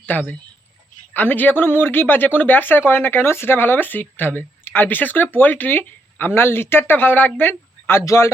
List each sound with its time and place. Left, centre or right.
0.0 s speech: left
8.0 s speech: left